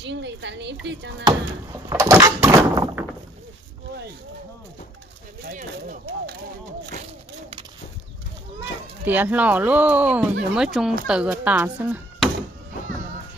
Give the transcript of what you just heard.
Tiệt lò luôn, giờ mới trung từ ta xin.